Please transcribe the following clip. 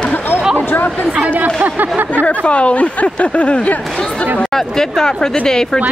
Oh, you're dropping Her phone. Yeah. Good thought for the day for